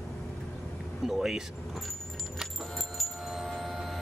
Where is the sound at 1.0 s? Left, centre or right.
Centre.